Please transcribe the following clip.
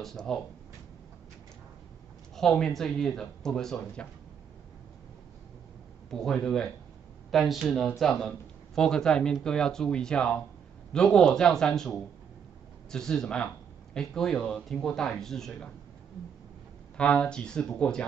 时候，后面这一列的会不会受影响？不会，对不对？但是呢，在我们 focus 在里面，各位要注意一下哦。如果我这样删除，只是怎么样？哎，各位有听过大禹治水吧？他几次不过江？